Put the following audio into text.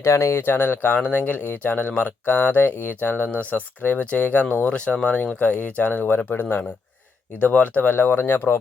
ഈ ചാനൽ കാണുന്നെങ്കിൽ ഈ ചാനൽ മറക്കാതെ ഈ ചാനൽ ഒന്ന് സബ്സ്ക്രൈബ് ചെയ്യുക. 100% നിങ്ങൾക്ക് ഈ ചാനൽ ഉപകാരപ്പെടുന്നതാണ്. ഇതുപോലത്തെ വില കുറഞ്ഞ.